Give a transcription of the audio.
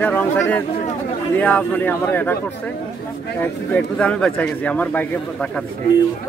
রং সাইডে দিয়া মানে আমার এটা করছে, একটু আমি বেঁচে গেছি, আমার বাইকে ধাক্কা দিচ্ছে।